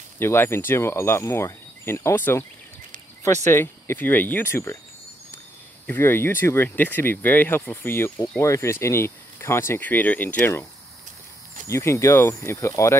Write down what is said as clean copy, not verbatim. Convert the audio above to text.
Your life in general a lot more. And also, for say, if you're a YouTuber, this could be very helpful for you, or if there's any content creator in general. You can go and put all that